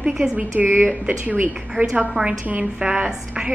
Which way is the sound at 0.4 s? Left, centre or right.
Right.